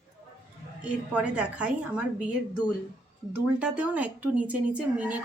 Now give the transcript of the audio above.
এরপরে দেখাই আমার বিয়ের দুল। দুলটাতেও না একটু নিচে নিচে মিনে।